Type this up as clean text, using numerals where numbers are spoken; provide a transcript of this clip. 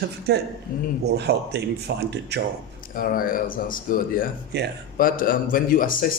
Certificate will help them find a job. All right, sounds good. Yeah. Yeah. But when you assess